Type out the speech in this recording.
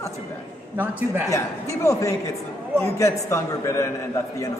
Not too bad. Not too bad. Yeah, people think it's you get stung or bitten and that's the end of